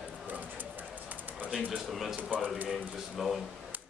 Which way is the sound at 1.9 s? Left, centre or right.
Centre.